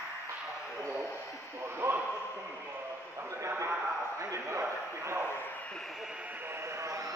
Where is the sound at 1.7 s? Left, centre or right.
Right.